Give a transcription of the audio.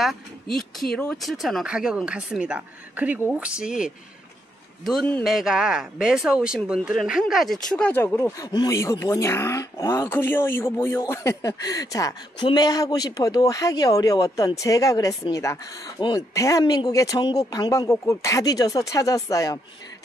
2kg 7,000원 가격은 같습니다. 그리고 혹시 눈매가 매서우신 분들은 한 가지 추가적으로, 어머 이거 뭐냐, 아 그래요, 이거 뭐요. 자, 구매하고 싶어도 하기 어려웠던 제가 그랬습니다. 대한민국의 전국 방방곡곡 다 뒤져서 찾았어요.